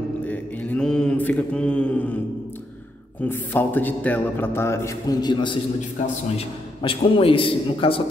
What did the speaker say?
Ele não fica com falta de tela para estar expandindo essas notificações. Mas como esse, no caso só